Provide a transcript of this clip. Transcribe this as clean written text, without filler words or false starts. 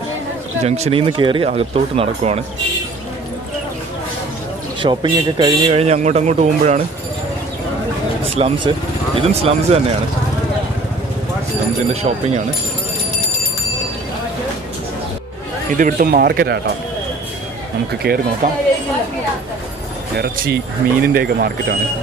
ജംഗ്ഷനിൽ നിന്ന് കയറി അകത്തോട്ട് നടക്കുവാണ്. ഷോപ്പിംഗ് ഒക്കെ കഴിഞ്ഞ് കഴിഞ്ഞ് അങ്ങോട്ടങ്ങോട്ട് പോകുമ്പോഴാണ് സ്ലംസ്. ഇതും സ്ലംസ് തന്നെയാണ്. സ്ലംസിന്റെ ഷോപ്പിംഗ് ആണ്. ഇത് ഇവിടുത്തെ മാർക്കറ്റാട്ടോ. നമുക്ക് കയറി നോക്കാം. ഇറച്ചി മീനിന്റെയൊക്കെ മാർക്കറ്റാണ്.